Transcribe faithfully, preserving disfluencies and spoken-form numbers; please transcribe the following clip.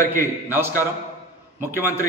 అందరికీ నమస్కారం. ముఖ్యమంత్రి.